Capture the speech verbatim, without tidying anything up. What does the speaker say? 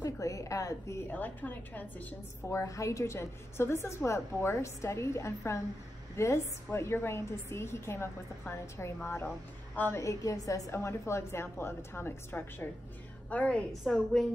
Specifically at the electronic transitions for hydrogen. So this is what Bohr studied, and from this, what you're going to see, he came up with a planetary model. Um, it gives us a wonderful example of atomic structure. All right, so when